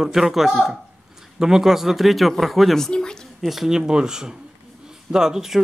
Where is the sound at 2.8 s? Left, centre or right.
Centre.